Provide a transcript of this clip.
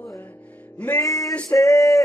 Mistake.